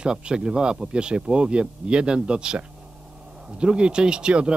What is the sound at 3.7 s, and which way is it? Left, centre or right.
Speech, centre.